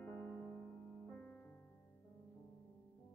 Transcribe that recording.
(no speech)